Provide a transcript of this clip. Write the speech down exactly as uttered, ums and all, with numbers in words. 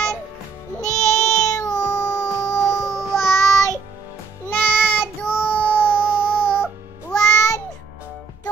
Ni Y na do one.